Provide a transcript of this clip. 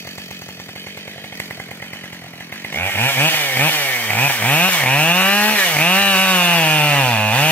(no speech)